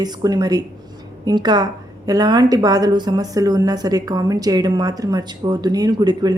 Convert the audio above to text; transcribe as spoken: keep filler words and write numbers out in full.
వేసుకుని మరి. ఇంకా ఎలాంటి బాధలు సమస్యలు ఉన్నా సరే కామెంట్ చేయడం మాత్రం మర్చిపోవద్దు. నేను గుడికి వెళ్ళిన.